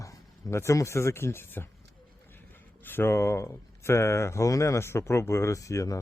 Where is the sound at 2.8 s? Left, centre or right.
Left.